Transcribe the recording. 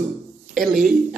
É lei.